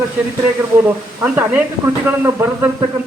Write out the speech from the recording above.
ಚರಿತ್ರೆ ಆಗಿರ್ಬೋದು ಅಂತ ಅನೇಕ ಕೃತಿಗಳನ್ನು ಬರೆದಿರ್ತಕ್ಕಂಥ.